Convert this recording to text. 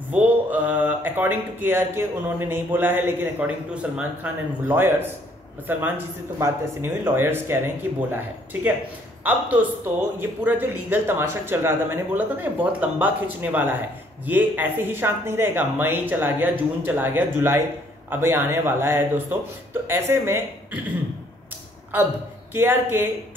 वो according to KRK उन्होंने नहीं बोला है, लेकिन according to Salman Khan and lawyers, Salman ji से तो बात ऐसी नहीं हुई, लॉयर्स कह रहे हैं कि बोला है, ठीक है। अब दोस्तों ये पूरा जो लीगल तमाशा चल रहा था, मैंने बोला था ना ये बहुत लंबा खींचने वाला है, ये ऐसे ही शांत नहीं रहेगा। मई चला गया, जून चला गया, जुलाई अब ये आने वाला है दोस्तों। तो ऐसे में अब KRK।